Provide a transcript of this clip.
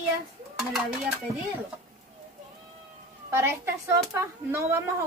Me la había pedido. Para esta sopa no vamos a